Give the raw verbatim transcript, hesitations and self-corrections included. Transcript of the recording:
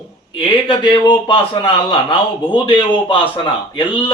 ಏಕದೇವೋಪಾಸನ ಅಲ್ಲ, ನಾವು ಬಹುದೇವೋಪಾಸನ ಎಲ್ಲ.